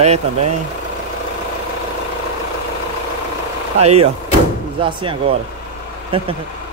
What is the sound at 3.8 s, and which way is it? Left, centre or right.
Speech, centre.